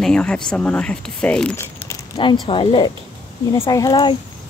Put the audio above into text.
I have someone I have to feed, don't I? Look, you gonna say hello?